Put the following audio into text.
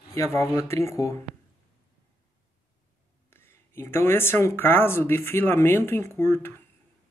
E a válvula trincou. Então esse é um caso de filamento em curto.